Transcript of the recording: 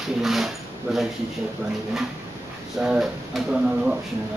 Be in a relationship or anything. So I've got another option.